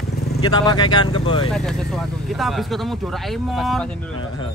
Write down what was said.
Kita pakaikan ke Boy. Ada sesuatu. Kita habis ketemu Doraemon. Pasin dulu.